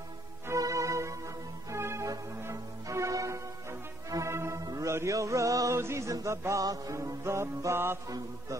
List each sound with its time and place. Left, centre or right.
0.5 s music: right
4.3 s music: right
4.6 s music: right